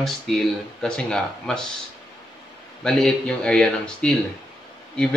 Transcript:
Steel kasi nga mas maliit yung area ng steel. Even